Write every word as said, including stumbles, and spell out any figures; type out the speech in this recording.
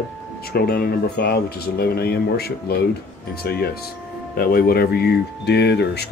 Scroll down to number five, which is eleven A M worship, load, and say yes. That way, whatever you did or